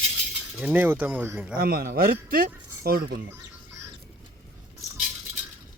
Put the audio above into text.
எண்ணெய் ஊற்றாமல் இருக்கீங்களா? ஆமாங்கண்ணா, வறுத்து பவுடர் பண்ணணும்.